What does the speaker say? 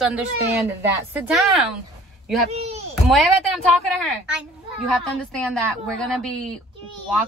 Understand that. Sit down. You have, muévete, I'm talking to her. You have to understand that we're gonna be walking.